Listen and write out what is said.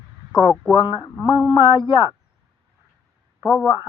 ก่อกวง มันมายาก เพราะว่า